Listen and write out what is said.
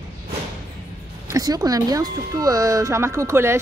Un stylo qu'on aime bien, surtout, j'ai remarqué au collège.